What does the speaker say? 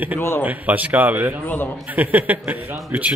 Yuvalama. Başka abi. Yuvalama. Üçüncü.